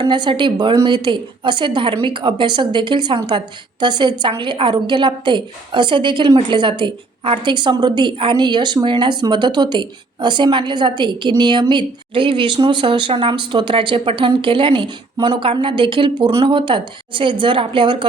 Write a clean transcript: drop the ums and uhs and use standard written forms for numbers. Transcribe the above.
करण्यासाठी बळ मिळते असे धार्मिक अभ्यासक देखील सांगतात. तसेच चांगले आरोग्य लाभते असे देखील म्हटले जाते. आर्थिक समृद्धी आणि यश मिळण्यास मदत होते. असे मानले जाते की नियमित श्री विष्णू सहस्रनाम स्तोत्राचे पठण केल्याने मनोकामना देखील पूर्ण होतात. तसेच जर आपल्यावर.